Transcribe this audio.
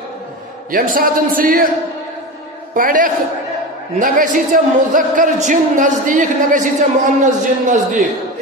ییٚمہِ ساتہٕ ژٕ یہِ پرکھ، نہ گژھی ژےٚ مذکر جِن نزدیٖک، نہ گژھی ژےٚ مؤنث جِن نزدیٖک۔